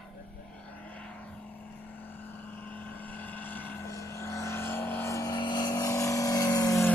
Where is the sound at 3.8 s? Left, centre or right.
Left.